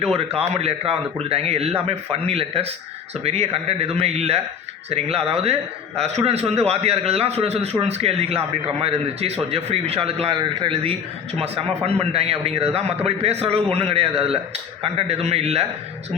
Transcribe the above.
ஒரு காமெடி லெட்டராக வந்து கொடுத்துட்டாங்க. எல்லாமே funny letters. So பெரிய கண்டென்ட் எதுவுமே இல்லை, சரிங்களா? அதாவது ஸ்டூடெண்ட்ஸ் வந்து வாத்தியாருக்கு எழுதலாம், ஸ்டூடெண்ட்ஸ் வந்து ஸ்டூடெண்ட்ஸ்க்கே எழுதிக்கலாம் அப்படின்ற மாதிரி இருந்துச்சு. ஸோ ஜெஃப்ரி விஷாலுக்குலாம் லெட்டர் எழுதி சும்மா செம ஃபன் பண்ணிட்டாங்க அப்படிங்கிறது தான். மற்றபடி பேசுகிற அளவுக்கு ஒன்றும் கிடையாது. அதில் கண்டென்ட் எதுவுமே இல்லை. சும்மா.